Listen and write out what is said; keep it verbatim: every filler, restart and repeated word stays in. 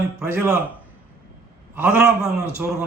ప్రజల ఆదరాభిమానాలు చూరగొన్న.